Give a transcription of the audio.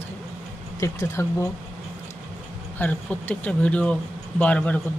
দেখতে থাকবো আর প্রত্যেকটা ভিডিও বারবার করে।